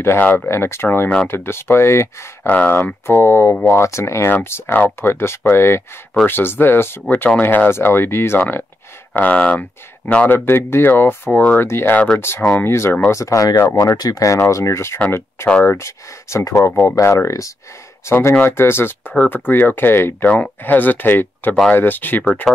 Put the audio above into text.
To have an externally mounted display, full watts and amps output display versus this, which only has LEDs on it. Not a big deal for the average home user. Most of the time you got one or two panels and you're just trying to charge some 12-volt batteries. Something like this is perfectly okay. Don't hesitate to buy this cheaper charger.